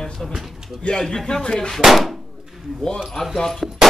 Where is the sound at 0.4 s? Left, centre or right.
Centre.